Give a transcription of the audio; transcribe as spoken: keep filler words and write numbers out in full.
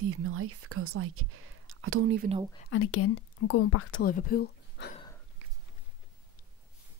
Save my life, because like I don't even know. And again, I'm going back to Liverpool.